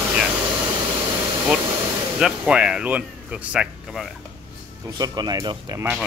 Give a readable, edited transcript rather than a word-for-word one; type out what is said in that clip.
Yeah. Vút rất khỏe luôn, cực sạch các bác ạ. Công suất con này đâu, tem mác.